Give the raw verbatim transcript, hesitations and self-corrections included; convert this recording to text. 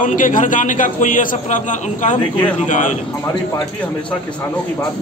उनके घर जाने का कोई ऐसा प्रावधान उनका है? देखिए, मुख्यमंत्री का आयोजन। हमारी पार्टी हमेशा किसानों की बात।